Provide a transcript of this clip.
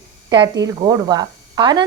त्यातील गोडवा, आनंद.